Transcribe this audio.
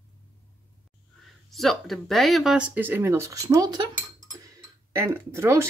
Zo, de bijenwas is inmiddels gesmolten. En droog.